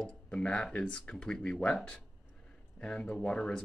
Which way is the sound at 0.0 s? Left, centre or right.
Centre.